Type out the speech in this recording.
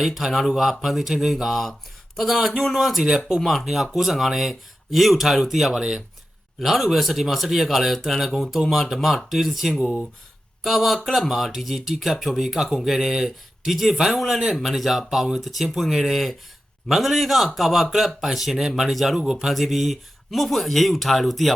ရေးဌာနတို့ကဖမ်းဆီးထိန်းသိမ်းကာသာသနာညှိုးနွမ်းစေတဲ့ပုံမှန်295နဲ့အရေးယူထားတယ်လို့သိရပါတယ်။အလားတူပဲစက်တင်ဘာ11ရက်ကလည်းတရဏဂုံ၃ပါးဓမ္မတေးသီချင်းကိုကာဗာကလပ်မှာ DJ တီးခတ်ဖျော်ဖြေကခုန်ခဲ့တဲ့ DJ Violent နဲ့မန်နေဂျာပါဝင်သီချင်းဖွင့်ခဲ့တဲ့မန္တလေးကကာဗာကလပ်ပိုင်ရှင်နဲ့မန်နေဂျာတို့ကိုဖမ်းဆီးပြီးအမှုဖွင့်အရေးယူထားတယ်လို့သိရ